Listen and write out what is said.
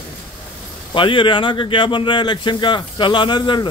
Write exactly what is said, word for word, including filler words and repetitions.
भाजी, हरियाणा का क्या बन रहा है इलेक्शन का? कल आना रिजल्ट।